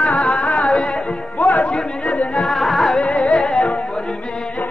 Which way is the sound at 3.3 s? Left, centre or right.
Centre.